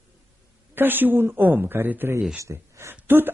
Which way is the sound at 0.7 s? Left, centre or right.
Right.